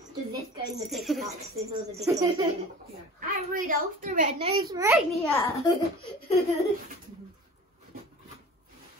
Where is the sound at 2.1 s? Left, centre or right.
Centre.